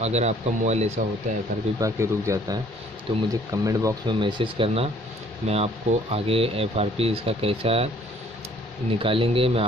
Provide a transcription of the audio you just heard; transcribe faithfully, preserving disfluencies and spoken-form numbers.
अगर आपका मोबाइल ऐसा होता है F R P पर आके रुक जाता है तो मुझे कमेंट बॉक्स में मैसेज करना, मैं आपको आगे F R P इसका कैसा निकालेंगे मैं।